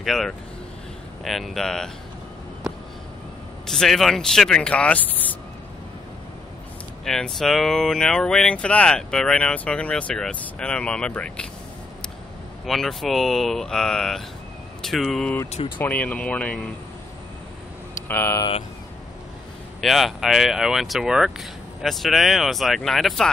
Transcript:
Together, and to save on shipping costs. And so now we're waiting for that, but right now I'm smoking real cigarettes and I'm on my break. Wonderful 2:20 in the morning. Yeah, I went to work yesterday. I was like 9 to 5.